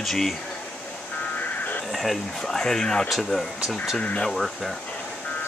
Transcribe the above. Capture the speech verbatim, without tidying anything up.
Heading heading out to the to, to the network there.